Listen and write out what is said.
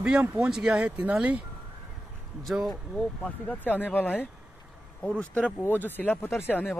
अभी हम पहुंच गया है तिनाली, जो वो पासीघाट से आने वाला है और उस तरफ वो जो शिलापत्थर से आने वाला।